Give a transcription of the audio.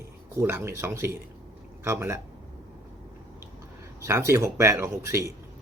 คู่หลังเนี่ย24เนี่ยเข้ามาแล้ว3468ออก64